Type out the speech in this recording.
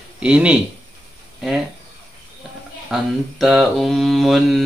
ഇനി അന്ത ഉമ്മുൻ.